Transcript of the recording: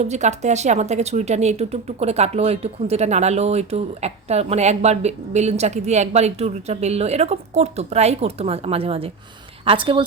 সবজি কাটতে আসি, আমার থেকে ছুরিটা নিয়ে একটু টুকটুক করে কাটলো, একটু খুন্তিটা নাড়ালো, একটু একটা মানে একবার বেলুন চাকি দিয়ে একবার একটু রুটিটা বেললো, এরকম করতো, প্রায়ই করতো মাঝে মাঝে। আজকে বলছে।